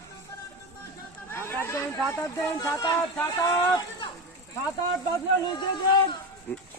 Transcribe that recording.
7 8 দেন, 7 8 দেন, 7 8, 7 8, 7 8 বাজলো, লুজ দিয়ে দেন।